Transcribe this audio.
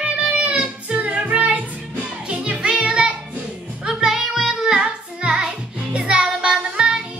Everybody look to the right. Can you feel that? We're playing with love tonight. It's not about the money.